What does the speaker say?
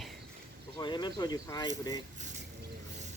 บ่ค่อยให้มันเพิ่นอยู่ไทยพุ่นเด้